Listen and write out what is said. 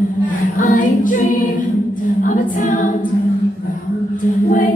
I dream of a town where.